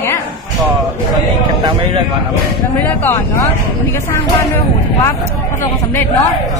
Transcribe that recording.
เงี้ย ก็ตอนนี้เก็บตังค์ไม่เรื่อยก่อนครับ เราไม่เลิกก่อนเนาะวันนี้ก็สร้างบ้านด้วยโหถือว่าประสบความสำเร็จเนาะ